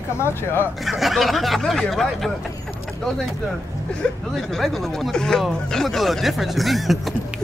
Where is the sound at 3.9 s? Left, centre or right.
Centre.